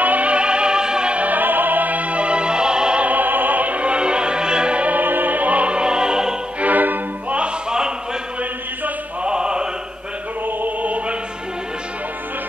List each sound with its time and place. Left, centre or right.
0.0 s music: right
0.3 s music: right
1.3 s music: right
3.0 s opera: right
3.8 s music: right
4.9 s music: right
5.7 s music: right
6.6 s music: right
7.2 s music: right
9.2 s music: right
10.4 s music: right